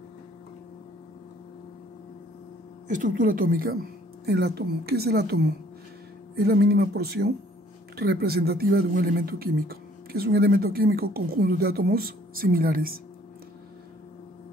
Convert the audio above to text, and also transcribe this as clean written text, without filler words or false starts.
Estructura atómica. El átomo. ¿Qué es el átomo? Es la mínima porción representativa de un elemento químico. ¿Qué es un elemento químico? Conjunto de átomos similares.